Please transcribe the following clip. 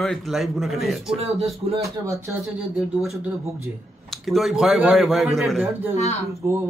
লাইফগুলো কেটে যাচ্ছে। স্কুলে, ওদের স্কুলে একটা বাচ্চা আছে যে 1.5-2 বছর ধরে ভুগছে, কিন্তু ওই ভয়ে ভয়ে ভয়ে ঘুরে বেড়ায়। গো।